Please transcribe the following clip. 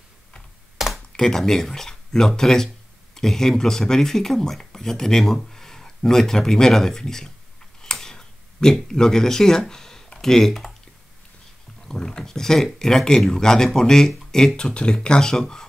Que también es verdad. Los tres ejemplos se verifican. Bueno, pues ya tenemos nuestra primera definición. Bien, lo que decía, que con lo que empecé, era que en lugar de poner estos tres casos,